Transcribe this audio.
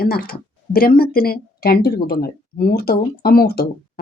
എന്നർത്ഥം. ബ്രഹ്മത്തിന് രണ്ട് രൂപങ്ങൾ, മൂർത്തവും അമൂർത്തവും.